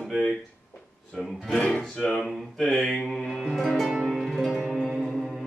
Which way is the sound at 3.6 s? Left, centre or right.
Centre.